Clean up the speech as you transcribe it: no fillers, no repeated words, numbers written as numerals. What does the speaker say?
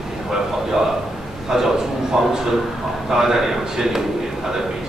后来跑掉了，他叫朱芳春啊，大概在2005年，他在北京。